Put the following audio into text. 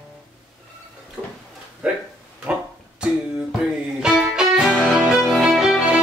Cool. Ready? 1, 2, 3.